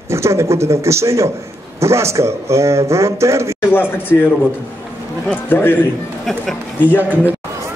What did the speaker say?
Ніхто нікуди не в кишеню. Будь ласка, волонтер. Власник цієї роботи. Єдиний. Ніяк не.